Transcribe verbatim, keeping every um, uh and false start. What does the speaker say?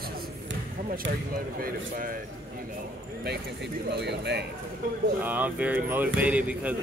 How much are you motivated by, you know, making people know your name? Uh, I'm very motivated because.